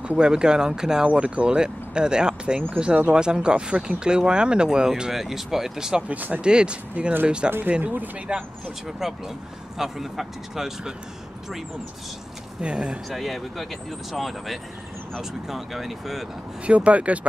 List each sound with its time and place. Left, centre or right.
0.2 s speech: right
1.0 s speech: right
5.1 s speech: centre
6.0 s speech: right
6.4 s speech: right
7.8 s speech: right
8.3 s speech: right
8.8 s speech: centre
12.6 s speech: right
13.1 s speech: centre
16.6 s speech: right